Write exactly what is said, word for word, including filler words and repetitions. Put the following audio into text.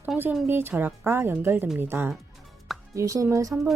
통신비 절약과 연결됩니다. 유심을 선불.